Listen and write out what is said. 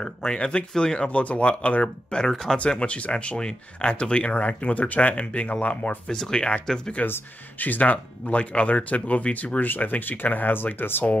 Right? I think Phyllia uploads a lot other better content when she's actually actively interacting with her chat and being a lot more physically active, because she's not like other typical VTubers. I think she kind of has like this whole